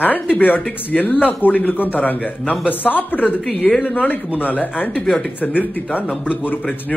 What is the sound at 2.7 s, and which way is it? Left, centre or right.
A man's voice, left.